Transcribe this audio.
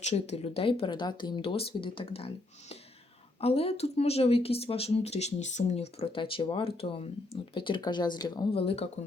Вчити людей, передати їм досвід і так далі. Але тут може якийсь ваш внутрішній сумнів про те, чи варто. От п'ятірка жезлів, велика.